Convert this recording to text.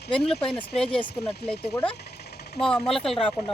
వెన్నుల పైన స్ప్రే చేసుకున్నట్లయితే కూడా మొలకలు రాకుండా.